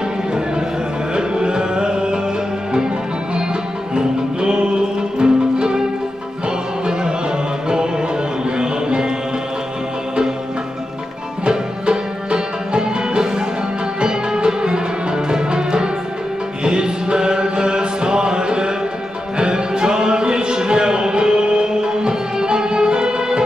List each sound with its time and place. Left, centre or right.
1.1 s music: right
3.9 s music: right
6.9 s music: right
8.5 s music: right
11.4 s music: right
16.6 s chant: right
19.3 s music: right